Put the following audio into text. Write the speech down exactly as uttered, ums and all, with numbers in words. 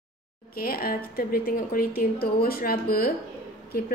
Okey, uh, kita boleh tengok kualiti untuk wash rubber. Okey,